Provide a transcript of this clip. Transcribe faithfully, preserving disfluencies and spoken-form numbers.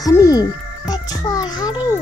Honey. H for honey.